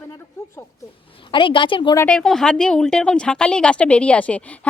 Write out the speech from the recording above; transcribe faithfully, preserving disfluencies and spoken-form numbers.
খুব শক্ত। আর এই গাছের গোড়াটা এরকম হাত দিয়ে উল্টে এরকম ঝাঁকালেই গাছটা বেরিয়ে আসে। হ্যাঁ।